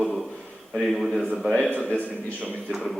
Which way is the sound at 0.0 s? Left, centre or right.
Centre.